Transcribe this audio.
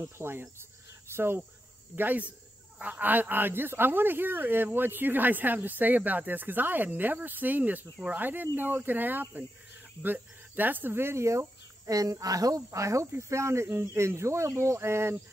Plants. So guys, I want to hear what you guys have to say about this, because I had never seen this before. I didn't know it could happen. But that's the video, and I hope you found it enjoyable. And